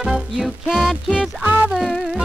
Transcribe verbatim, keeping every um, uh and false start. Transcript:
You can't kiss others.